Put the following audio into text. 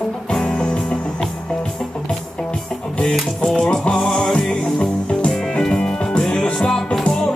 I'm headed for a heartache. I better stop before.